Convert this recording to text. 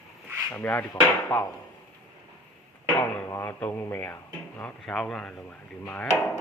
အများဒီကောင်ပေါက်ပေါက်နေတော့သုံးလို့မရအောင်နော်တခြားဥစ္စာနဲ့လုံးမဒီမှာ။